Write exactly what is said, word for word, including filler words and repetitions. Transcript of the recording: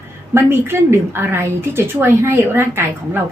มันมีเครื่องดื่มอะไรที่จะช่วยให้ร่างกายของเรา